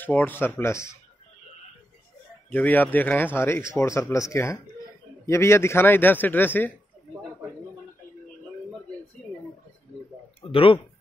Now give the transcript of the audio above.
Export surplus जो भी आप देख रहे हैं सारे एक्सपोर्ट सरप्लस के हैं। ये भैया दिखाना इधर से ड्रेस है ध्रुव।